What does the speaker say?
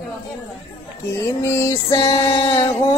Kini se.